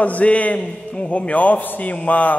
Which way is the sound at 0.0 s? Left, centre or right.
Left.